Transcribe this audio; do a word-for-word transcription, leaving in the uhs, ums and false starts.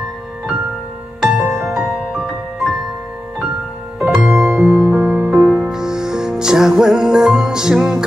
จากวันนั้นฉัน